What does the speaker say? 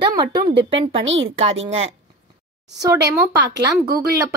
மட்டும் டிபெண்ட் பண்ணி இருக்காதீங்க. ஸோ டெமோ பார்க்கலாம். கூகுளில்.